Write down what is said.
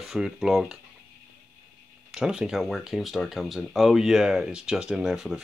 Food blog. I'm trying to think out where Keemstar comes in. Oh yeah, it's just in there for the